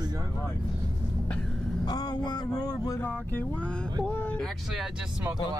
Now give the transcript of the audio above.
Oh, what? Rollerblade hockey, what? What? Actually, I just smoke a lot.